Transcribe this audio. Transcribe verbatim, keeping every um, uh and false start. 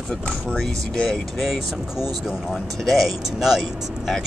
A crazy day. Today, something cool's going on. Today, tonight, actually.